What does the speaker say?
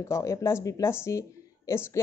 কওঁ, a plus b plus c, a square।